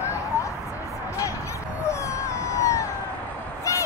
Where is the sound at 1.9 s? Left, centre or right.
Left.